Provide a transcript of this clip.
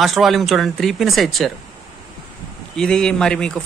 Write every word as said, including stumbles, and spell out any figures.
Master volume చూడండి, three pins ఇచ్చారు. ఇది మరి మీకు.